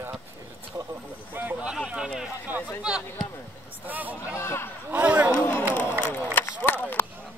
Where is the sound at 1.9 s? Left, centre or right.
Centre.